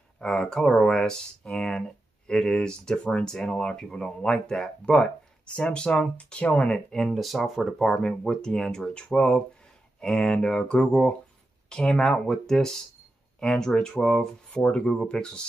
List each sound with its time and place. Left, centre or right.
0.2 s speech: centre
6.9 s speech: centre
14.5 s speech: left